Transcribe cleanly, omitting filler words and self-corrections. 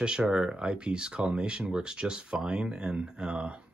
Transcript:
Cheshire eyepiece collimation works just fine, and